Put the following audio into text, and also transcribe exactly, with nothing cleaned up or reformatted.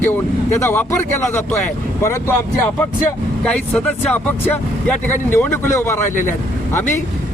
घेऊन त्याचा वापर केला जातो आहे. परंतु आमचे अपक्ष, काही सदस्य अपक्ष या ठिकाणी निवडणुकीला उभा राहिलेले आहेत. आम्ही.